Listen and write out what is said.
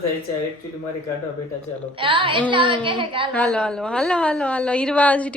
થાય છે એકચ્યુઅલી મારી કાઢવા બેઠા છે આ લોકો. હા, એટલે હવે કહે કે હાલો. હાલો હાલો હાલો હાલો હાલો, ઈરવા.